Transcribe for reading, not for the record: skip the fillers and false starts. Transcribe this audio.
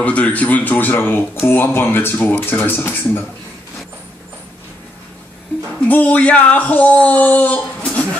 여러분들 기분 좋으시라고 구호 한번 외치고 제가 시작하겠습니다. 무야호!